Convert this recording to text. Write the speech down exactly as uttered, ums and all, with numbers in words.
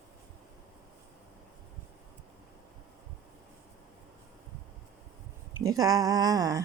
นี่ค่ะ